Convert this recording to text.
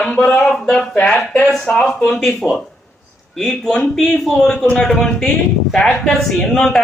Number of the factors of 24. ఈ 24కి ఉన్నటువంటి factors ఎన్ని ఉంటాయి?